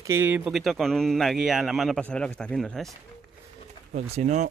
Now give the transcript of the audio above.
Que ir un poquito con una guía en la mano para saber lo que estás viendo, ¿sabes? Porque si no.